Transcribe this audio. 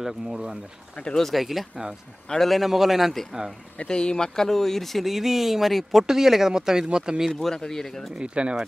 300. అంటే రోజుకి ఐకిలా? ఆడలైనా మొగలైనా అంతే. అయితే ఈ మక్కలు ఇరిసి ఇది మరి పొట్టు తీయలే కదా మొత్తం, ఇది మొత్తం మీది బూరంతా తీయలే కదా? ఇట్లనే.